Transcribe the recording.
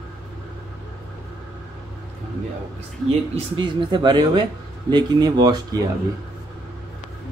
ये इसमें से भरे हुए, लेकिन ये वॉश किया अभी।